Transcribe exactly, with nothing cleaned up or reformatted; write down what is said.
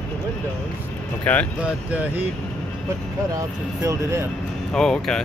The windows. Okay. But uh, he put the cutouts and filled it in. Oh, okay.